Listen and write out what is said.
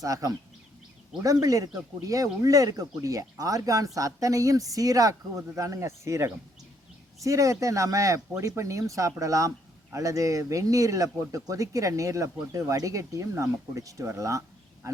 அகம். உடம்பில் இருக்கக்கூடிய உள்ளே இருக்கக்கூடிய ஆர்கான்ஸ் அத்தனையும் சீராக்குவது தானுங்க சீரகம். சீரகத்தை நாம் பொடி பண்ணியும் சாப்பிடலாம், அல்லது வெந்நீரில் போட்டு கொதிக்கிற நீரில் போட்டு வடிகட்டியும் நாம் குடிச்சிட்டு வரலாம்.